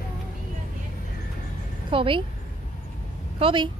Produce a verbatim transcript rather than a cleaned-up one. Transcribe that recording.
Colby? Colby?